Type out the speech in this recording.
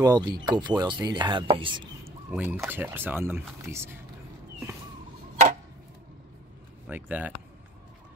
All the GoFoils need to have these wing tips on them, these like that.